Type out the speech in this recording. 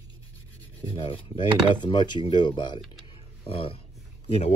You know, there ain't nothing much you can do about it. You know,